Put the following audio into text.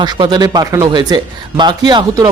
হাসপাতালে পাঠানো হয়েছে। বাকি আহতরা।